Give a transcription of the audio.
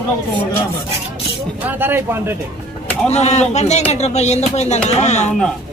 ரூபா கொடுத்து உங்களுக்கு. நான் தரேன் இப்போ 100. அவன் தான். பந்தயம் கட்டுற பையன், எந்த பையன் தானா? அவன் தான், அவன் தான்.